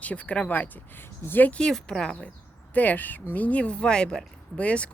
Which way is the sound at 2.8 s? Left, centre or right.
Left.